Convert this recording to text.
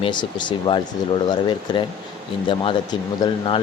இயேசு கிறிஸ்துவின் வாழ்த்துதலோடு வரவேற்கிறேன். இந்த மாதத்தின் முதல் நாள்.